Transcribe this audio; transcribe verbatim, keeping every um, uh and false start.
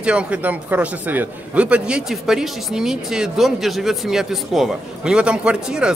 Я вам дам хороший совет. Вы подъедьте в Париж и снимите дом, где живет семья Пескова. У него там квартира.